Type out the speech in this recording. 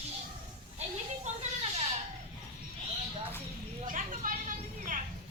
এই লিপি 55 টাকা।